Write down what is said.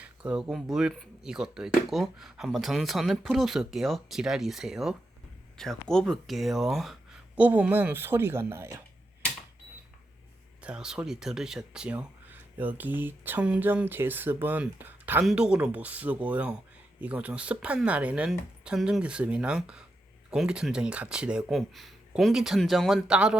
그리고 물 이것도 있고 한번 전선을 풀어줄게요. 기다리세요. 자, 꼽을게요. 꼽으면 소리가 나요. 자, 소리 들으셨지요? 여기 청정 제습은 단독으로 못 쓰고요. 이거 좀 습한 날에는 청정 제습이랑 공기청정이 같이 되고, 공기청정은 따로.